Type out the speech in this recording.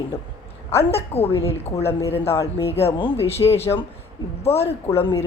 அந்த கோவிலில் குளம் இருந்தால் மிகவும் விசேஷம். இவ்வாறு குளம்.